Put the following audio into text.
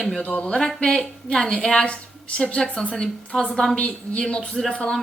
Doğal olarak ve yani eğer şey yapacaksanız hani fazladan bir 20-30 lira falan.